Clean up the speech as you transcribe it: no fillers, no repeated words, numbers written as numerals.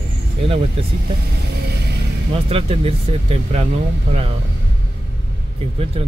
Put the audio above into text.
Se den una vueltecita. Más traten de irse temprano para que encuentren.